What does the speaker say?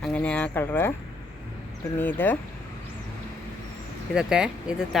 അങ്ങനെ ആ കളറ്. പിന്നെ ഇതൊക്കെ ഇത്.